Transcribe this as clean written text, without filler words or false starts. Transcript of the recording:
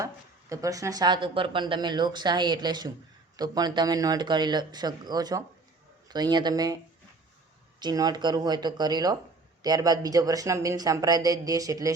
તો પ્રશ્ન 7 ઉપર પણ તમે લોકશાહી એટલે શું, તો પણ તમે નોટ કરી શકો છો. તો અહીંયા તમે જે નોટ કરવું હોય તો કરી લો. ત્યારબાદ બીજો પ્રશ્ન, બિન સાંપ્રદાયિક દેશ એટલે